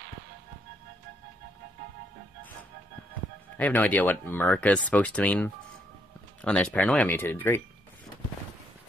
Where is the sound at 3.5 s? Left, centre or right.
Centre.